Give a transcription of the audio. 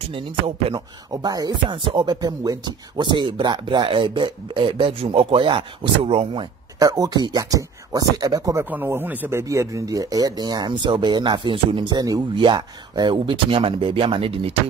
N'anim sɛ wopɛ no, ɔbaeɛ ɛsiane sɛ ɔbɛpɛ mmoa nti, wɔsɛ bra bra bedroom. Ɔkɔeɛ a, wɔsɛ worɔ ho ɛ. Ok, yɛate. Wɔse ɛbɛkɔ bɛkɔ no, wɔhunu sɛ baabi a aduru no deɛ ɛyɛ den a ɛm sɛ wobɛyɛ, na afei nso onim sɛ na ɛwowie a wobɛtumi ama no baabi ama no de ne table.